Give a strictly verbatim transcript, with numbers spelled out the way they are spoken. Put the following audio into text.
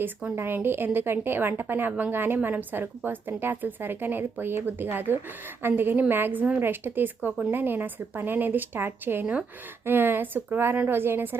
తీసుకుంటానండి. ఎందుకంటే వంట పని అవ్వంగానే మనం సరుకు పోస్తుంటే అసలు సరుకు అనేది పోయే బుద్ధి కాదు. అందుకని మ్యాక్సిమం రెస్ట్ తీసుకోకుండా నేను అసలు పని అనేది స్టార్ట్ చేయను. శుక్రవారం రోజైనా సరే.